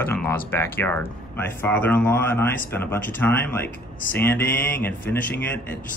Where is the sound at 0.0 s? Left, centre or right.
Centre.